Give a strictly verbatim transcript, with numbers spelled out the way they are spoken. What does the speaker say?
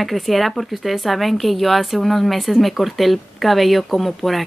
Creciera, porque ustedes saben que yo hace unos meses me corté el cabello como por aquí.